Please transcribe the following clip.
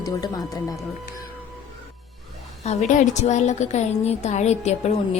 ബുദ്ധിമുട്ട് മാത്രമേ ഉണ്ടായിരുന്നുള്ളൂ. അവിടെ അടിച്ചുവാരലൊക്കെ കഴിഞ്ഞ് താഴെ എത്തിയപ്പോഴും ഉണ്ണി.